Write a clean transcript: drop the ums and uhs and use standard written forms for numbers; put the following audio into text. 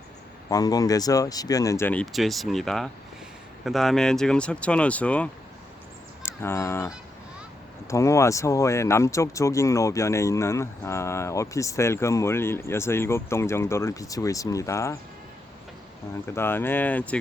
완공돼서 10여 년 전에 입주했습니다. 그 다음에 지금 석촌호수 동호와 서호의 남쪽 조깅로변에 있는 오피스텔 건물 6, 7동 정도를 비추고 있습니다. 그 다음에